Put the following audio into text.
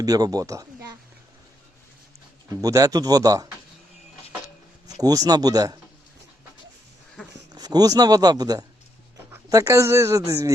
Тобі робота. Да. Буде тут вода. Вкусна буде. Вкусна вода буде. Та кажи, що ти смієшся.